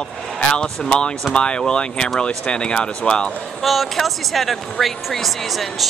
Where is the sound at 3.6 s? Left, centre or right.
Centre.